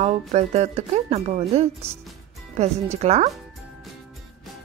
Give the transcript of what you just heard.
மாவு பதத்துக்கு நம்ம வந்து பிசைஞ்சிக்கலாம்.